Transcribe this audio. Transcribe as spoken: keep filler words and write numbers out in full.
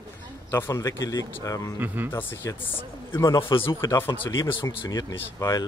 davon weggelegt, ähm, mhm. dass ich jetzt immer noch versuche, davon zu leben. Es funktioniert nicht, weil